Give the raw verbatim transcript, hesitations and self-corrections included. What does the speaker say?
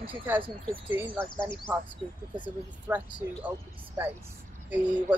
In two thousand fifteen, like many parks groups, because it was a threat to open space, it was